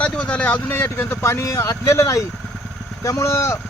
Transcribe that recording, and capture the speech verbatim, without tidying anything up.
दिवस झाले, अजूनही या ठिकाणचं पाणी आटलेलं नाही. त्यामुळं.